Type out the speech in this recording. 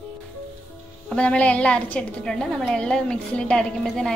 അപ്പോൾ നമ്മൾ എള്ള് അരച്ചെടുത്തിട്ടുണ്ട്. നമ്മൾ എള്ള് മിക്സിയിലിട്ട് അരയ്ക്കുമ്പോഴത്തേന്.